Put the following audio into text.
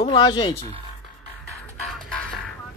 Vamos lá, gente.